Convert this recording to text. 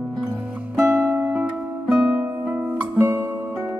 (no speech)